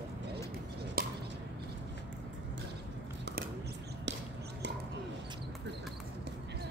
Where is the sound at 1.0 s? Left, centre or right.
Right.